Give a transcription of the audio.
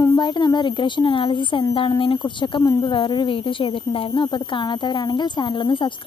മുമ്പായിട്ട് നമ്മൾ regression analysis എന്താണെന്നതിനെ കുറിച്ചൊക്കെ മുൻപ് വേറൊരു വീഡിയോ ചെയ്തിട്ടുണ്ടായിരുന്നു. അപ്പോൾ അത് കാണാത്തവരാണെങ്കിൽ ചാനലൊന്ന് സബ്സ്ക്രൈബ്.